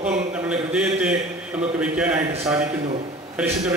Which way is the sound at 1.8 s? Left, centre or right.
Centre.